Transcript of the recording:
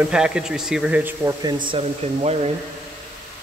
Package, receiver hitch, 4-pin, 7-pin wiring.